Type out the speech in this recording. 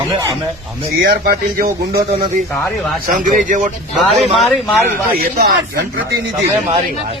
અમે સીઆર પાટીલ જેવો ગુંડો તો નથી. સારી વાત. સંઘવી જેવો મારી વાત. એ તો આ જનપ્રતિનિધિ છે. તમે મારી વાત.